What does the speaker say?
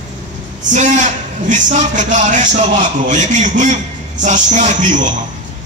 Це відставка та арешт Авакова, який вбив Сашка Білого.